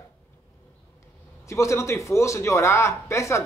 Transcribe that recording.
Se você não tem força de orar, peça a